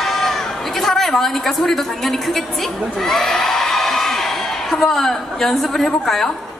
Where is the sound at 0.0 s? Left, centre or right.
Centre.